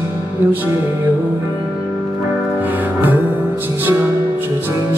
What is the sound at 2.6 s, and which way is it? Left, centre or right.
Music, right.